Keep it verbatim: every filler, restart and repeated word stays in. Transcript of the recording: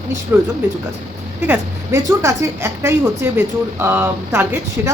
নিষ্প্রয়োজন বেচুর কাছে, ঠিক আছে? বেচুর কাছে একটাই হচ্ছে বেচুর টার্গেট, সেটা।